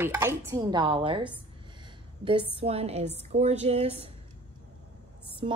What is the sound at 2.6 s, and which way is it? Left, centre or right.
A woman's voice, right.